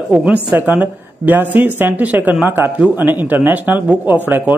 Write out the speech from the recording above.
19 second 82 સેન્ટીસેકન્ડમાં કાપ્યું અને international book of record.